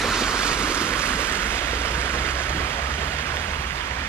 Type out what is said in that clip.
(no speech)